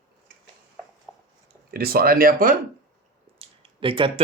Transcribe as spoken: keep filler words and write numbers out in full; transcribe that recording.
Jadi soalan dia apa? Dia kata.